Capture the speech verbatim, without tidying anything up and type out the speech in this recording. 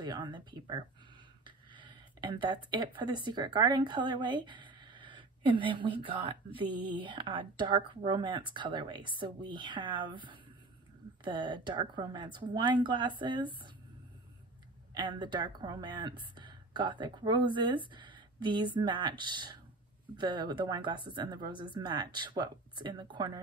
On the paper. And that's it for the Secret Garden colorway. And then we got the uh, Dark Romance colorway. So we have the Dark Romance wine glasses and the Dark Romance Gothic roses. These match, the, the wine glasses and the roses match what's in the corner.